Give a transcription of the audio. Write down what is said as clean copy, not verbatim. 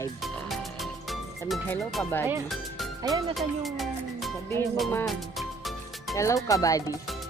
Sabi mo, hello, kabady. Ayan, nasan yung Sabihin mo, ma. Hello, kabady.